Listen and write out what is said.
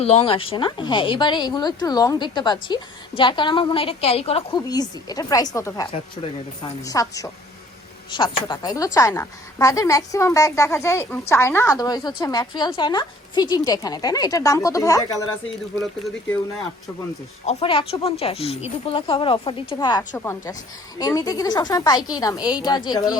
Long আসছে না? হ্যাঁ, এবারে এগুলো একটু লং দেখতে পাচ্ছি, যার কারণে আমার মনে হয় এটা ক্যারি করা খুব ইজি। এটার প্রাইস কত ভাই? 700 টাকা, এটা চায়না। 700 টাকা। এগুলো চায়না। ভাইদের ম্যাক্সিমাম ব্যাগ দেখা যায় চায়না, আদারওয়াইজ হচ্ছে ম্যাটেরিয়াল চায়না, ফিটিংটা এখানে, তাই না? এটার দাম কত ভাইয়া? কালার আছে, ঈদ উপলক্ষে যদি কেউ নেয় 850। অফারে 850। ঈদ উপলক্ষে আবার অফার দিচ্ছে ভাই 850। এমনিতে কিন্তু সবসময় পাইকারি দাম। এইটা যে কি।